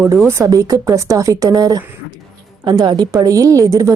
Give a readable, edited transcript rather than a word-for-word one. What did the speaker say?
சபைக்கு பிரஸ்தாபித்தனர். அந்த அடிப்படையில் எதிர்வரும்.